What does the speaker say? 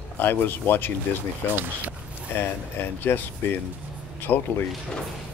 I was watching Disney films and just being totally